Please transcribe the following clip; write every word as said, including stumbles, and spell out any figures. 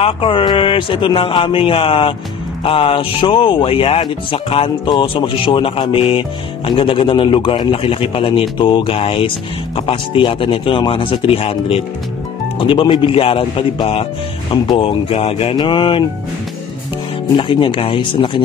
Rockers, ito na ang aming uh, uh, show. Ayan, dito sa kanto. So, magsishow na kami. Ang ganda-ganda ng lugar. Ang laki-laki pala nito, guys. Capacity yata nito ng mga nasa three hundred. O, di ba may bilyaran pa, di ba? Ang bongga, ganon. Ang laki niya, guys. Ang laki niya.